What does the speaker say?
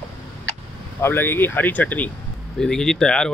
अब लगेगी हरी चटनी। तो ये देखिए जी तैयार हो।